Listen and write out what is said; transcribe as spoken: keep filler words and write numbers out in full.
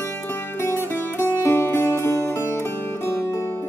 (no speech)